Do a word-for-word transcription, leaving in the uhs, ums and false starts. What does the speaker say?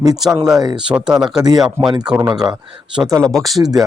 मी चांगला आहे. स्वतःला कधीही अपमानित करू नका. स्वतःला बक्षीस द्या.